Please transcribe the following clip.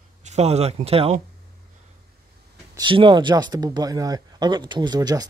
As far as I can tell. She's not adjustable, but you know, I've got the tools to adjust.